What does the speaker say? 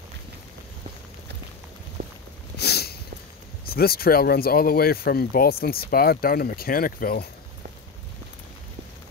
So this trail runs all the way from Ballston Spa down to Mechanicville.